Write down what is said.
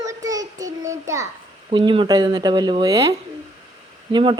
തിന്നിട്ടാ. കുഞ്ഞു മുട്ടായി തിന്നിട്ടാ പല്ല് പോയേ? ഇനി മുട്ട.